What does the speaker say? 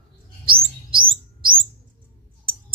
(no speech)